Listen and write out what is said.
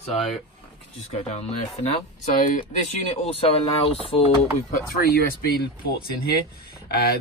So I could just go down there for now. So this unit also allows for, we've put 3 USB ports in here.